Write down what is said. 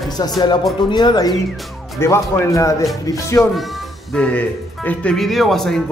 Quizás sea la oportunidad. Ahí debajo en la descripción de este video vas a encontrar.